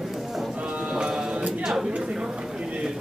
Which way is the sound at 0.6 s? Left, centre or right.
Right.